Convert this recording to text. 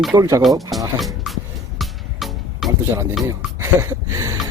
돌 작업. 말도 잘 안 되네요.